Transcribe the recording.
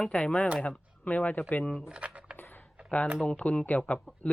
ตั้งใจมากเลยครับ ไม่ว่าจะเป็นการลงทุนเกี่ยวกับ